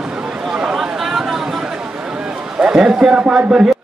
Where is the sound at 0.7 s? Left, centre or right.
Centre.